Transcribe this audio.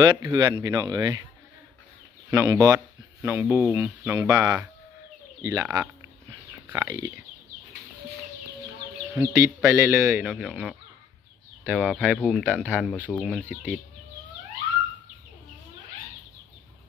ບິດເຮືອນພີ່ນ້ອງເອີຍ ນ້ອງບອດ ນ້ອງບູມ ນ້ອງບາ ອີຫຼ້າ ໄຂ້ ມັນຕິດໄປເລື້ອຍໆເນາະພີ່ນ້ອງເນາະ. ແຕ່ວ່າໃຜພູມຕ້ານທານບໍ່ສູງມັນຊິຕິດ.